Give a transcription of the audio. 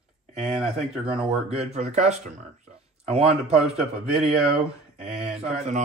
And I think they're going to work good for the customer. So I wanted to post up a video and something.